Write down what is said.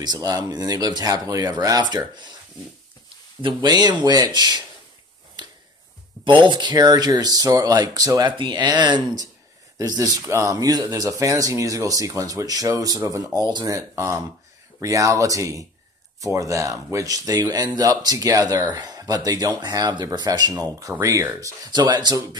And they lived happily ever after. The way in which both characters sort like, so at the end, there's this music, there's a fantasy musical sequence which shows sort of an alternate reality for them, which they end up together, but they don't have their professional careers. So